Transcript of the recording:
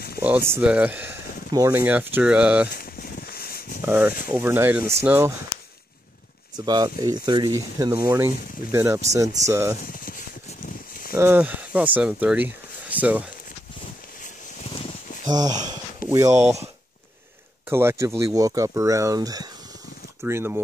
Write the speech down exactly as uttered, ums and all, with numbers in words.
Well, it's the morning after uh, our overnight in the snow. It's about eight thirty in the morning. We've been up since uh, uh, about seven thirty. So uh, we all collectively woke up around three in the morning.